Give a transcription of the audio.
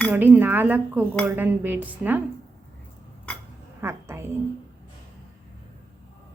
ನೋಡಿ, 4 ಗೋಲ್ಡನ್ ಬೀಡ್ಸ್ನ ಹಾಕ್ತಾಯಿದ್ದೀನಿ.